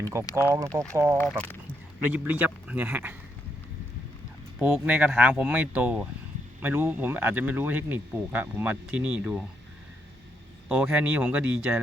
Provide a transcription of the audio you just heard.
กอแบบ ระยิบระยับเนี่ยฮะ ปลูกในกระถางผมไม่โต ไม่รู้ผมอาจจะไม่รู้เทคนิคปลูกครับผมมาที่นี่ดู โตแค่นี้ผมก็ดีใจ。